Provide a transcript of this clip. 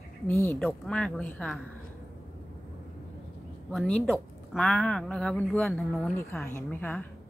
นี่ดกมากเลยค่ะ วันนี้ดกมากนะคะเพื่อนๆทางโน้นนี่ค่ะ เห็นไหมคะ